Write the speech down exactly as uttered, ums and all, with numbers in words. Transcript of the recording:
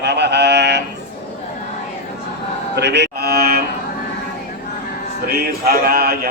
నమః. త్రివిక్రమాయ శ్రీధరాయ.